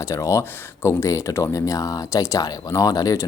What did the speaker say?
ကျတော့ကုန်သည်တော်တော်များများကြိုက်ကြတယ်ပေါ့နော်ဒါလေးကိုကျွန်